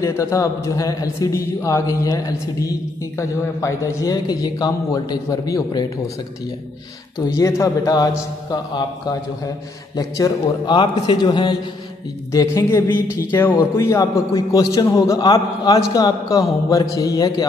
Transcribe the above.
देता था, अब जो है LCD आ गई है। LCD का जो है फ़ायदा ये है कि ये कम वोल्टेज पर भी ऑपरेट हो सकती है। तो ये था बेटा आज का आपका जो है लेक्चर, और आप इसे जो है देखेंगे भी, ठीक है। और कोई आपका कोई क्वेश्चन होगा, आप आज का आपका होमवर्क यही है कि।